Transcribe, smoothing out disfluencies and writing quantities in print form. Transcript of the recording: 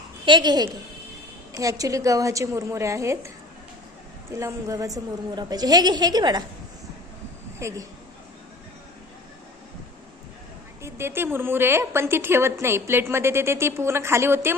हे घे, हे घे. हे ॲक्च्युली गव्हाचे मुरमुरे आहेत. तिला गव्हाचा मुरमुरा पाहिजे. हे घे, हे घे बाळा, हे घे. वाटीत देते मुरमुरे, पण ती ठेवत नाही. प्लेटमध्ये देते, ती पूर्ण खाली होते.